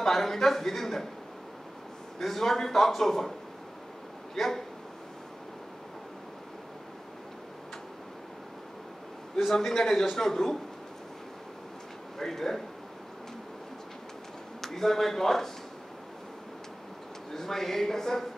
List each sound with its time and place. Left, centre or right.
0.0 s a man's voice: centre
2.1 s a man's voice: centre
4.4 s a man's voice: centre
9.5 s a man's voice: centre
12.2 s a man's voice: centre
14.6 s speech: centre
17.3 s a man's voice: centre